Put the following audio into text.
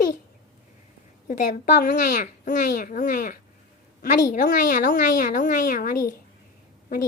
อยู่แต่ป้อมแล้วไงอ่ะแล้วไงอ่ะแล้วไงอ่ะ มาดิแล้วไงอ่ะแล้วไงอ่ะแล้วไงอ่ะมาดิ มาดิ